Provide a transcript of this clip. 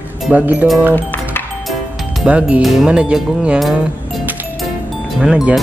Bagi dong. Bagi, mana jagungnya? Mana jagung?